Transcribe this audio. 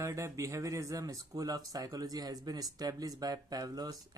Third है behaviourism school of psychology has been established by Pavlov.